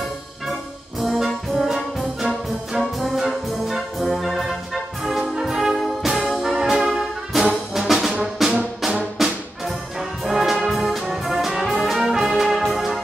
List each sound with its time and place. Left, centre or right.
1.0 s brass instrument: centre
8.4 s music: centre
9.2 s brass instrument: centre